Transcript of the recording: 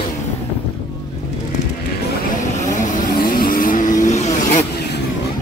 (no speech)